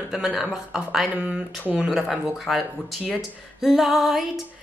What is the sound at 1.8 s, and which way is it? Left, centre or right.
Speech, centre.